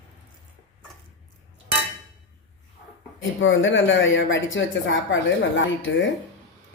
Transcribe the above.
இப்போ வந்து நல்லா வடித்து வச்ச சாப்பாடு நல்லா ஆயிட்டு.